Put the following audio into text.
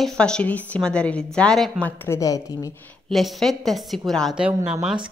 È facilissima da realizzare, ma credetemi, l'effetto è assicurato, è una maschera.